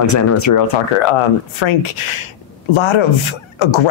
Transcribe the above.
Alexander with RealTalker. Frank, a lot of